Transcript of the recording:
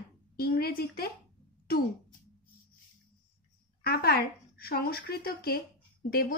ইংরেজিতে টু। আবার সংস্কৃতকে দেব।